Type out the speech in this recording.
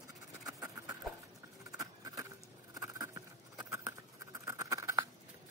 (no speech)